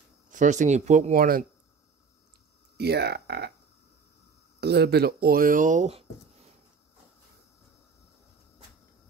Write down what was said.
First thing you put one in, yeah, a little bit of oil.